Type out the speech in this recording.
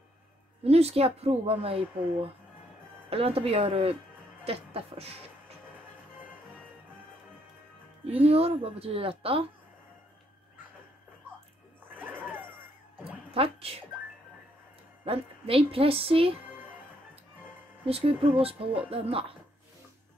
Men nu ska jag prova mig på. Eller vänta, vi gör detta först. Junior, vad betyder detta? Tack. Men nej, Plessy. Nu ska vi prova oss på denna.